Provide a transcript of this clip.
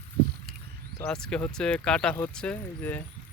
তো আজকে হচ্ছে কাটা হচ্ছে, এই যে।